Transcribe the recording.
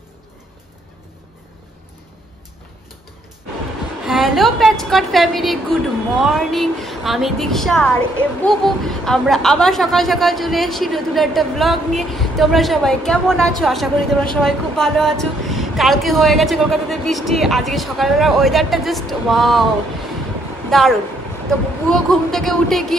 Hello প্যাচকট family, good morning. আমি দীক্ষা আর এ বুবু, আমরা আবার সকাল সকাল চলে এসেছি নতুন একটা ব্লগ নিয়ে। তোমরা সবাই কেমন আছো? আশা করি তোমরা সবাই খুব ভালো আছো। কালকে হয়ে গেছে কলকাতাতে বৃষ্টি, আজকে সকালবেলা ওয়েদারটা জাস্ট ওয়াও, দারুণ। তো বুবুও ঘুম থেকে উঠে গিয়ে